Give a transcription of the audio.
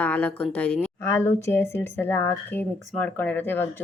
ಹಾಲು ಹಾಕ್ಕೊತಾ ಇದ್ದೀನಿ. ಹಾಲು, ಚಿಯಾ ಸೀಡ್ಸ್ ಎಲ್ಲ ಹಾಕಿ ಮಿಕ್ಸ್ ಮಾಡ್ಕೊಂಡಿರೋದು. ಇವಾಗ.